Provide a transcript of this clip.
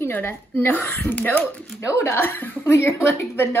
Noda. No, no, Noda. You're like the